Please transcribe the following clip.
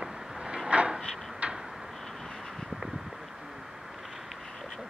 Proszę.